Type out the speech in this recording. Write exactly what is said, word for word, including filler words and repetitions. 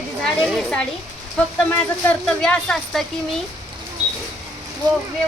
झालेली साडी. फक्त माझं कर्तव्य असं असतं की मी. वो.